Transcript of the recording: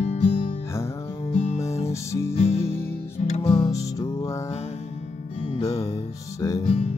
How many seas must a white dove sail?